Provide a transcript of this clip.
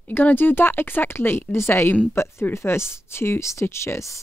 You're gonna do that exactly the same, but through the first 2 stitches.